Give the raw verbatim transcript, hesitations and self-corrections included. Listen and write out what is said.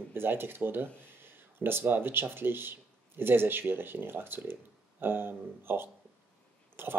Beseitigt wurde. Und das war wirtschaftlich sehr, sehr schwierig, in Irak zu leben. Ähm, auch auf